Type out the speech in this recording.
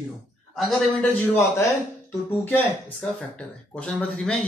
अगर रिमाइंडर 0 आता है तो 2 क्या है, इसका फैक्टर है। क्वेश्चन नंबर 3 में।